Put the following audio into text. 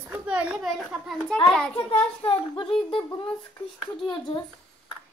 Bu böyle böyle kapanacak, gelecek. Arkadaşlar, burayı da bunu sıkıştırıyoruz.